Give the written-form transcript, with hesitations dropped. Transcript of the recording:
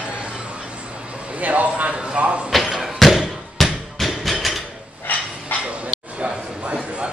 He had all kinds of problems. So then got some lights.